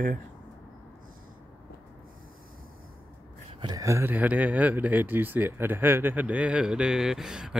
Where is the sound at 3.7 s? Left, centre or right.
Right.